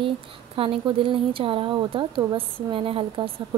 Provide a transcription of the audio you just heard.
खाने को दिल नहीं चाह रहा होता, तो बस मैंने हल्का सा।